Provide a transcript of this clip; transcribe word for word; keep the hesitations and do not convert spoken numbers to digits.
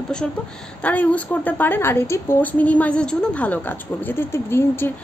স্বল্প, তারা ইউজ করতে পারেন। আর এটি পোর্স মিনিমাইজের জন্য ভালো কাজ করবে, যেহেতু এতে গ্রিন টির।